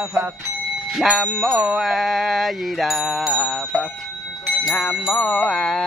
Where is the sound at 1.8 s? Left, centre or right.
Centre.